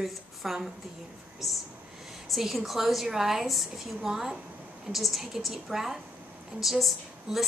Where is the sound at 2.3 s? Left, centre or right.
Centre.